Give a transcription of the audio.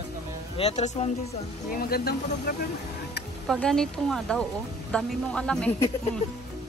Eh, atras Ma'am Joyce ah. May magandang photographer. Pag ganito nga daw, oh. Dami mong alam eh.